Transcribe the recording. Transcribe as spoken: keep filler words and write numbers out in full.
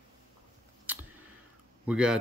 We got